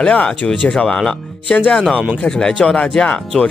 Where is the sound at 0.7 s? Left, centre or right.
Centre.